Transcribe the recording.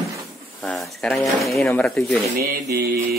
Nah, sekarang yang ini nomor 7 nih. Ini di